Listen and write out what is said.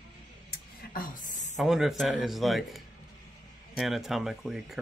Oh, I wonder if that is like anatomically correct.